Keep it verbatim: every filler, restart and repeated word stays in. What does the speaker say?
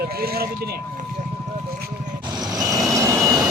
Clean ಮಾಡಕ್.